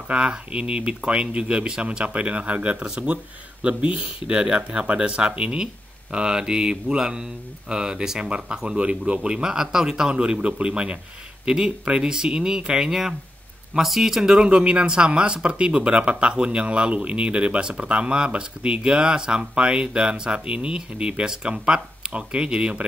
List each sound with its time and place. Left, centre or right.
0.1 s speech: right
13.7 s speech: centre
14.4 s speech: right